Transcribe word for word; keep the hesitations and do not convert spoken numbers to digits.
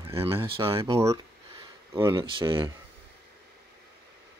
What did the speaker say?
M S I board on its uh,